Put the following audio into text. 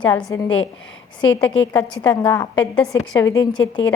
సీతకి ఖచ్చితంగా పెద్ద శిక్ష విధించి తీరాల్సిందే.